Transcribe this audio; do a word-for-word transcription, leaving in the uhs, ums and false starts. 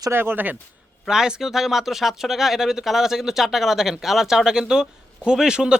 টাকা করে দেখেন, প্রাইস কিন্তু থাকে মাত্র সাতশো টাকা। এটার ভিতরে কালার আছে কিন্তু চারটা কালার দেখেন, কালার চারটা কিন্তু খুবই সুন্দর।